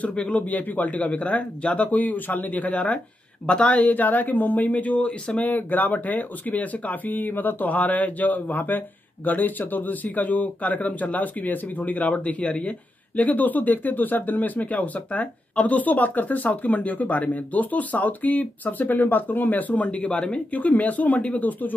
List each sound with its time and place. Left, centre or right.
0.0 s speech: left
3.4 s speech: left
3.8 s speech: left
5.5 s speech: left
20.5 s speech: left